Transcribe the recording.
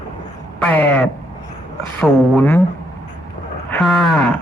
805